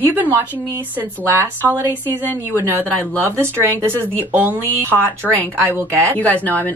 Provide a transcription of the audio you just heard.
If you've been watching me since last holiday season, you would know that I love this drink. This is the only hot drink I will get. You guys know I'm an